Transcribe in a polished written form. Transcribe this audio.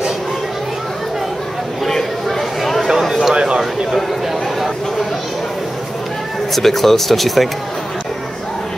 Tell him to try hard. It's a bit close, don't you think?